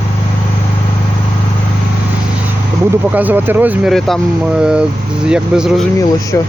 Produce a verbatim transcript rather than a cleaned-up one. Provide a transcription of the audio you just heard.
Буду показувати розміри, там е, якби зрозуміло, що.